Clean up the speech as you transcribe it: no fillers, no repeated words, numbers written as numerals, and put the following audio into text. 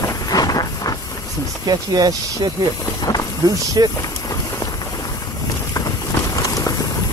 Some sketchy ass shit here. Loose shit.